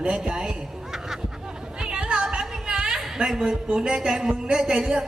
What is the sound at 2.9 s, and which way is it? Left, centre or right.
A woman's voice, centre.